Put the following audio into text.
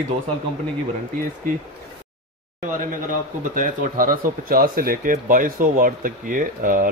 2 साल कंपनी की वारंटी है इसकी। के बारे में अगर आपको बताएं तो 1850 से लेके 2200 वाट तक ये।